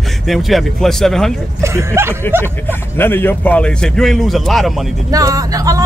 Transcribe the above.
Then what you have me plus 700? None of your parlays. If you ain't lose a lot of money, did you? Nah, no, I lost.